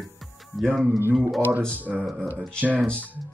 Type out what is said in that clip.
Young new artists a chance.